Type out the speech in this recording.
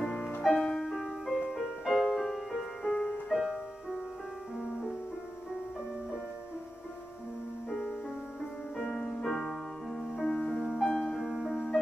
(no speech)